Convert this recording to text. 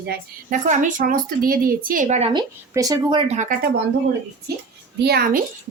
যায়। দেখো আমি সমস্ত দিয়ে দিয়েছি। এবার আমি প্রেশার কুকারের ঢাকাটা বন্ধ করে দিচ্ছি। দিয়ে আমি